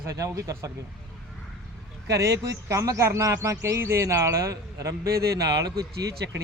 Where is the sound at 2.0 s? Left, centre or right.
Right.